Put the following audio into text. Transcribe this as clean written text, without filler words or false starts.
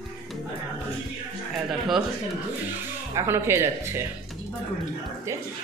হ্যাঁ দেখো এখনো খেয়ে যাচ্ছে।